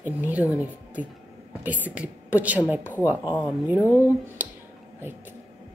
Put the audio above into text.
A needle and they basically butcher my poor arm, you know? Like,